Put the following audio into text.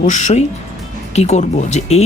অবশ্যই কি করব যে এই